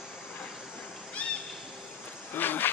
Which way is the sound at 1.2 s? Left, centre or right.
Left.